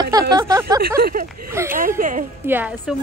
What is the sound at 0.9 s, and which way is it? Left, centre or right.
Speech, right.